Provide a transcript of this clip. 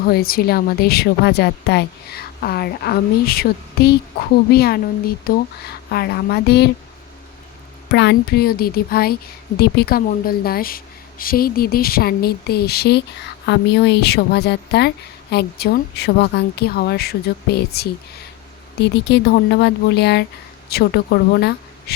হয়েছিল আমাদের শোভাযাত্রায়। আর আমি সত্যিই খুবই আনন্দিত। আর আমাদের প্রাণপ্রিয় দিদিভাই দীপিকা মণ্ডল দাস, সেই দিদির সান্নিধ্যে এসে আমিও এই শোভাযাত্রার একজন শুভাকাঙ্ক্ষী হওয়ার সুযোগ পেয়েছি। দিদিকে ধন্যবাদ বলে আর ছোট করব না।